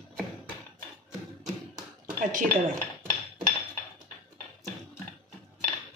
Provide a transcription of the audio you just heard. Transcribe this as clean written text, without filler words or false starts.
अच्छी तरह।